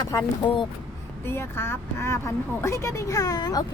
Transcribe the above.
5,600เตี้ยครับ5,600เฮ้ยกระดิ่งหางโอเค